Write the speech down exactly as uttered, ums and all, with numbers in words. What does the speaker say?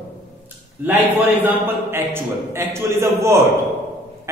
Like for example, actual. Actual is a word.